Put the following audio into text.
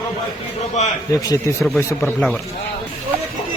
130 रुपये super flower.